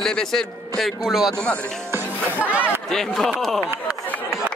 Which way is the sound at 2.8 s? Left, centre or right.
Centre.